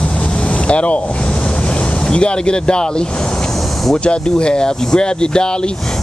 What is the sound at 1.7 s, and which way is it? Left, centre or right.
Speech, left.